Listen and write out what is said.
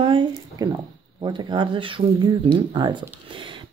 Genau, wollte gerade schon lügen. Also,